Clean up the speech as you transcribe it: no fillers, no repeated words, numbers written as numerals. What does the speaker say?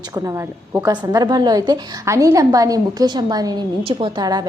వాళ్ళు. ఒక సందర్భంలో అయితే అనిల్ అంబానీ ముఖేష్ అంబానీని మించిపోతాడా?